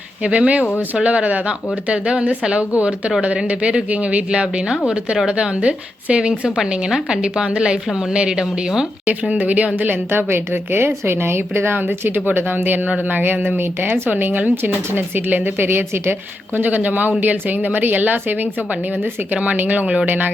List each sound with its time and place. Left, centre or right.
0.2 s speech: right
9.3 s speech: right
10.1 s a woman's voice: right
13.6 s a woman's voice: right
16.6 s speech: right